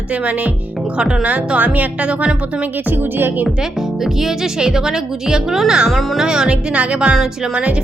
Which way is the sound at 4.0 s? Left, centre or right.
Centre.